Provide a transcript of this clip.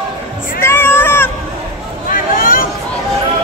Stay up!